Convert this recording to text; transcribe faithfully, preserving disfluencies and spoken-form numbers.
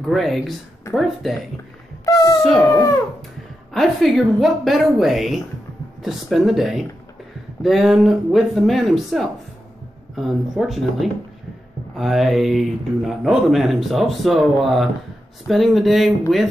Greg's birthday. So, I figured what better way to spend the day than with the man himself. Unfortunately, I do not know the man himself, so uh, spending the day with